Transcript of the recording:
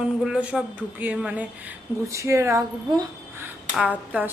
গুলো সব ঢুকিয়ে মানে গুছিয়ে রাখবো, আর তার।